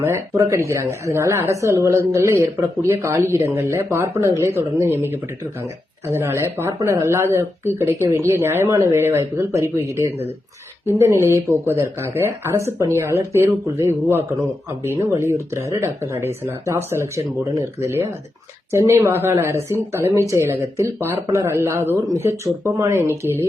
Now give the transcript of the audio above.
புறக்கணிக்கிறாங்க. அதனால அரசு அலுவலகங்கள்ல ஏற்படக்கூடிய காலி இடங்கள்ல பார்ப்பனர்களே தொடர்ந்து நியமிக்கப்பட்டு இருக்காங்க. அதனால பார்ப்பனர் அல்லாதவருக்கு கிடைக்க வேண்டிய நியாயமான வேலை வாய்ப்புகள் பறிபோய்கிட்டே இருந்தது. இந்த நிலையை போக்குவதற்காக அரசு பணியாளர் தேர்வுக்குழுவை உருவாக்கணும் அப்படின்னு வலியுறுத்துறாரு doctor Natesanar. Staff selection போர்டுன்னு இருக்குது இல்லையா, அது. சென்னை மாகாண அரசின் தலைமைச் செயலகத்தில் பார்ப்பனர் அல்லாதோர் மிகச் சொற்பமான எண்ணிக்கையிலே